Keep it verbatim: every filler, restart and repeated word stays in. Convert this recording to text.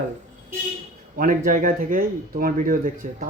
অনেক জায়গা থেকেই তোমার ভিডিও দেখছে।